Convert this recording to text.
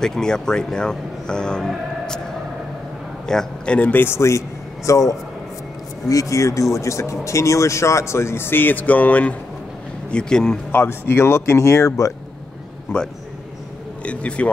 Picking me up right now. Yeah, and then basically, so we can either do just a continuous shot. So as you see, it's going. You can obviously, you can look in here, but if you want.